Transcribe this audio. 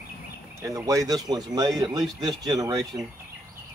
And the way this one's made, at least this generation,